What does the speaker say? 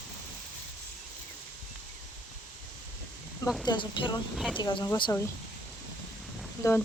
बघते अजून फिरून आहे ती का अजून गोसावळी. दोन.